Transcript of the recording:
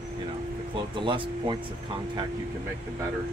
You know, the less points of contact you can make, the better.